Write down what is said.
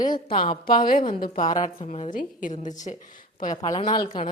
தான் அப்பாவே வந்து பாராட்டின மாதிரி இருந்துச்சு. இப்போ பல நாள் கனவு.